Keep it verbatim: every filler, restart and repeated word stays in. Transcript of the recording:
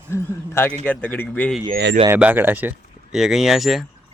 થાકી ગયા તો ઘડીક બેસી ગયા. અહીંયા જો, અહીંયા બાકડા છે, એક અહીંયા છે.